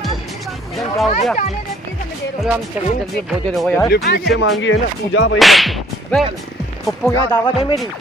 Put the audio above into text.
क्या हो गया? चलो हम चलते जल्दी, बहुत देर हो गई यार। लिफ्ट मुझसे मांगी है ना, तू जा भाई। अबे पप्पू यहाँ दावत है मेरी।